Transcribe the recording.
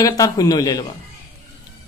তাৰ শূন্য উলিয়াই ল'বা।